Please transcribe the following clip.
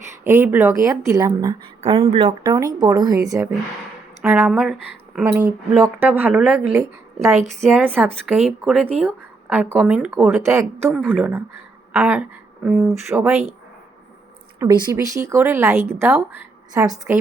এই ব্লগে আর দিলাম না, কারণ ব্লগটা অনেক বড় হয়ে যাবে। আর আমার মানে ব্লগটা ভালো লাগলে like, share, subscribe করে দিও, আর কমেন্ট করতে একদম ভুলো না। আর সবাই বেশি বেশি করে লাইক দাও, সাবস্ক্রাইব।